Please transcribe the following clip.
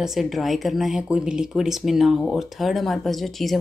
से ड्राई करना है, कोई भी लिक्विड इसमें ना हो। और थर्ड हमारे पास जो चीज़ है।